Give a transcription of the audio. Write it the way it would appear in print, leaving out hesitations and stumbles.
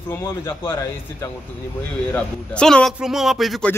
From home ijakuwa rahisi tangu tunyimwe hiyo era, buda. So una work from home hapa hivi kwa.